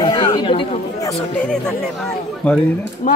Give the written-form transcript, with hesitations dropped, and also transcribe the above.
इ'यां सुट्टी दी थल्ले मारी। मारी।